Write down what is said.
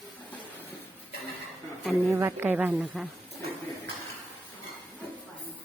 อันนี้วัดใกล้บ้านนะคะ